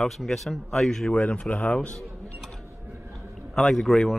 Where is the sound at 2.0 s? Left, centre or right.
Centre.